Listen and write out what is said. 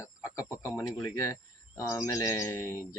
ಅಕ್ಕಪಕ್ಕ ಮನೆಗಳಿಗೆ, ಆಮೇಲೆ.